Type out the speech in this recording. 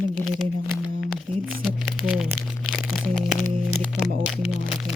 Nagbili rin ako ng headset ko kasi hindi ko ma-open yung aking.